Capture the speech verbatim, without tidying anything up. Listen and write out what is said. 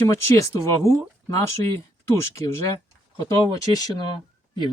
Чисту вагу нашої тушки, вже готово очищеного.